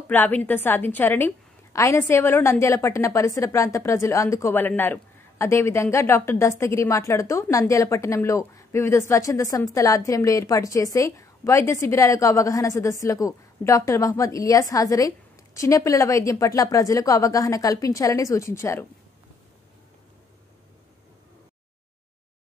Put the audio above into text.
ప్రావీణ్యత సాధించారని, ఆయన సేవలు నంద్యాల పట్టణ పరిసర ప్రాంత ప్రజలు అందుకోవాలన్నారు. అదేవిధంగా డాక్టర్ దస్తగిరి మాట్లాడుతూ నంద్యాల పట్టణంలో వివిధ స్వచ్ఛంద సంస్థల ఆధ్వర్యంలో ఏర్పాటు చేసే వైద్య శిబిరాలకు, అవగాహన సదస్సులకు డాక్టర్ మహమ్మద్ ఇలియాస్ హాజరై చిన్నపిల్లల వైద్యం పట్ల ప్రజలకు అవగాహన కల్పించాలని సూచించారు.